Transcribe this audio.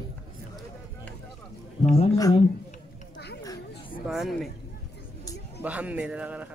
Yarang, yarang. 92. 92.